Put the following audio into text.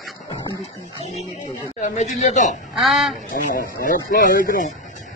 Damage ഇല്ല കേട്ടോ. ആ. എപ്പോഴും ആലോചിക്കണേ.